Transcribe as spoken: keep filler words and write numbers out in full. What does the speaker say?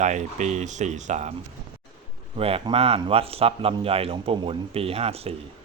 ปีสี่สาม แหวกม่านวัดซับลำไยหลวงปู่หมุนปีห้าสี่